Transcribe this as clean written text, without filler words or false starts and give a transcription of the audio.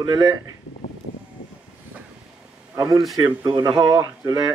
Le amun semtona ho, chule.